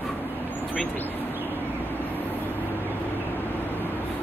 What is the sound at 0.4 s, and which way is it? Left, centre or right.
Vehicle, left.